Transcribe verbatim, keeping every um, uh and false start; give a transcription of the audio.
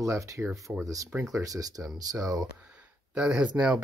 Left here for the sprinkler system. So that has now